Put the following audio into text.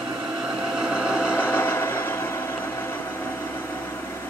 (no speech)